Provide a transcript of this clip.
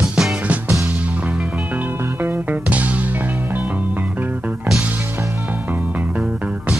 (no speech)